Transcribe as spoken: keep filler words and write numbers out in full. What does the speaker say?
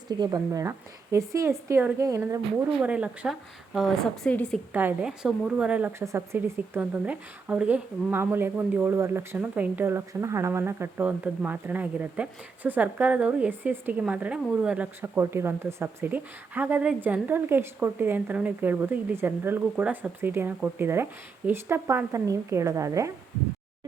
ಟಿಗೆ ಬಂದ್ಬೇಡ. S C S T ಅವ್ರಿಗೆ ಏನಂದರೆ ಮೂರುವರೆ ಲಕ್ಷ ಸಬ್ಸಿಡಿ ಸಿಗ್ತಾ ಇದೆ. ಸೊ ಮೂರುವರೆ ಲಕ್ಷ ಸಬ್ಸಿಡಿ ಸಿಕ್ತು ಅಂತಂದರೆ ಅವರಿಗೆ ಮಾಮೂಲಿಯಾಗಿ ಒಂದು ಏಳುವರೆ ಲಕ್ಷನೋ ಅಥವಾ ಎಂಟೂವರೆ ಲಕ್ಷನೋ ಹಣವನ್ನು ಕಟ್ಟುವಂಥದ್ದು ಮಾತ್ರನೇ ಆಗಿರುತ್ತೆ. ಸೊ ಸರ್ಕಾರದವರು S C S ಟಿಗೆ ಮಾತ್ರನೇ ಮೂರುವರೆ ಲಕ್ಷ ಕೊಟ್ಟಿರುವಂಥದ್ದು ಸಬ್ಸಿಡಿ. ಹಾಗಾದರೆ ಜನರಲ್ಗೆ ಎಷ್ಟು ಕೊಟ್ಟಿದೆ ಅಂತ ನೀವು ಕೇಳ್ಬೋದು. ಇಲ್ಲಿ ಜನರಲ್ಗೂ ಕೂಡ ಸಬ್ಸಿಡಿಯನ್ನು ಕೊಟ್ಟಿದ್ದಾರೆ. ಎಷ್ಟಪ್ಪ ಅಂತ ನೀವು ಕೇಳೋದಾದರೆ.